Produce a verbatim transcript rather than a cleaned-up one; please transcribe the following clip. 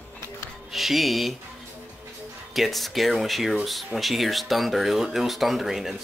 She gets scared when she hears when she hears thunder. It was, it was thundering and.